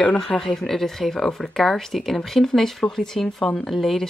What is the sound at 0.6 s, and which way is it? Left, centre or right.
Speech, centre.